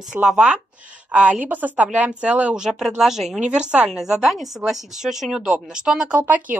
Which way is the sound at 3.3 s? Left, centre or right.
Centre.